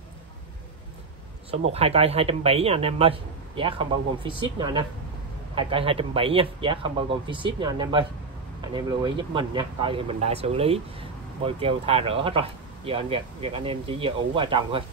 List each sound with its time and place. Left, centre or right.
1.7 s speech: centre